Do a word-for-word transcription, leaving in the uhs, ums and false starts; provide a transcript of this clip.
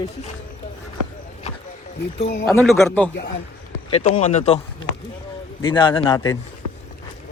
Dito. Anong lugar to? Itong ano to? Dinaanan natin.